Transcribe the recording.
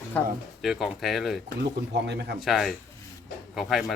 ครับ เจอของแท้เลย คุณลูกคุณพองเลยไหมครับ ใช่ เขาให้มา